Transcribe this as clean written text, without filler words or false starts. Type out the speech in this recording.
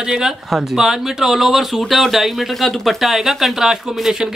जाएगा। हाँ जी। 5 metre all over suit है और 2.5 मीटर का दुपट्टा आएगा कंट्रास्ट कॉम्बिनेशन।